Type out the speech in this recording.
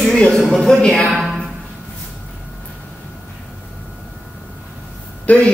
有什么特点啊？对。